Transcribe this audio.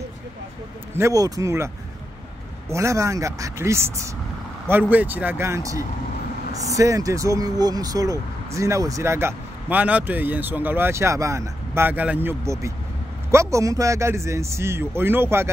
Ne bw'otunula olaba nga at least waliwo ekiraga nti ssente ez'omuwi w'omusolo zirina we ziraga. Mwana wattu, eyo y'ensonga lwaki abaana baagala nnyo Bobi. Kwagga omuntu ayagaliza ensi yo olina okwagala.